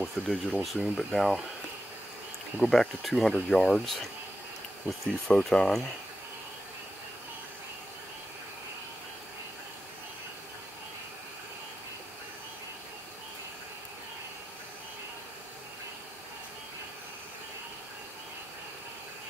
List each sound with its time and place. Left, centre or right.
0.0 s speech: centre
2.6 s speech: centre
4.9 s speech: right
5.3 s speech: centre